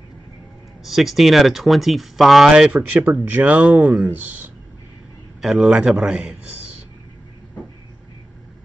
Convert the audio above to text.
16 out of 25 for Chipper Jones. Atlanta Braves.